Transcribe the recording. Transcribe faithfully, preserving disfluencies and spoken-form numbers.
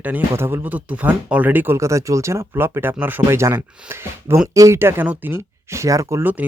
এটা নিয়ে কথা বলবো। তো তুফান অলরেডি কলকাতায় চলছে না, ফ্লপ, এটা আপনারা সবাই জানেন। এবং এইটা কেন তিনি শেয়ার করলো, তিনি।